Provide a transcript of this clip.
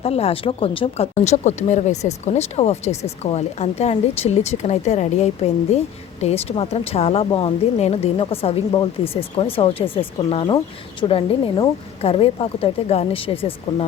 లాస్ట్లో కొంచెం కొంచెం కొత్తిమీర వేసేసుకొని స్టవ్ ఆఫ్ చేసేసుకోవాలి. అంతే అండి, చిల్లీ చికెన్ అయితే రెడీ అయిపోయింది. టేస్ట్ మాత్రం చాలా బాగుంది. నేను దీన్ని ఒక సర్వింగ్ బౌల్ తీసేసుకొని సర్వ్ చేసేసుకున్నాను. చూడండి, నేను కరివేపాకుతో అయితే గార్నిష్ చేసేసుకున్నాను.